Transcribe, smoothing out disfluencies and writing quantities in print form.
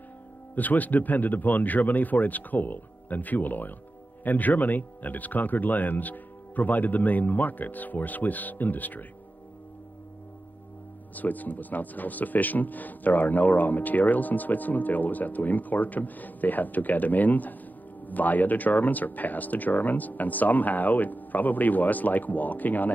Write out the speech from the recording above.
The Swiss depended upon Germany for its coal and fuel oil, and Germany and its conquered lands provided the main markets for Swiss industry. Switzerland was not self-sufficient. There are no raw materials in Switzerland. They always had to import them. They had to get them in via the Germans or past the Germans, and somehow it probably was like walking on